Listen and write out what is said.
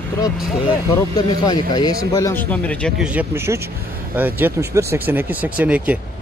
Турат, коробка механика. Ээсинин байланыш номери 773 71 82 82.